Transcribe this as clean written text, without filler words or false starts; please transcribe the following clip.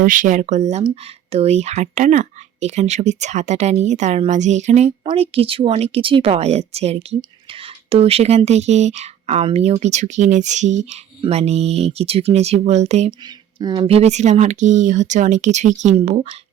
Share করলাম। তো এই হাটটা না, এখানে সবই ছাতাটা নিয়ে তার মাঝে এখানে অনেক কিছুই পাওয়া যাচ্ছে আর কি। তো সেখান থেকে আমিও কিছু কিনেছি, মানে কিছু কিনেছি বলতে ভেবেছিলাম আর কি হচ্ছে অনেক কিছুই কিনবো।